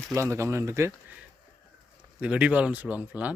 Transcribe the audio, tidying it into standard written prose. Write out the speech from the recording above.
ஃபுல்லாக அந்த கம்ப்ளைண்ட் இருக்குது. இது வெடிவாழைன்னு சொல்லுவாங்க ஃபுல்லாக.